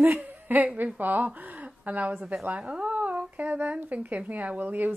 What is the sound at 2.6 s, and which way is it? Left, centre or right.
Speech, right.